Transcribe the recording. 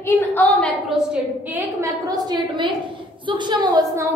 इन अ macrostate, एक macrostate में सूक्ष्म अवस्थाओं।